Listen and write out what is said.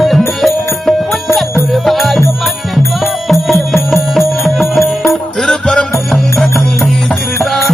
திருப்பரங்குன்றத்தில் நீ.